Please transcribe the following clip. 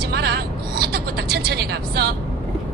마라. 꼬딱꼬딱 천천히 갑서.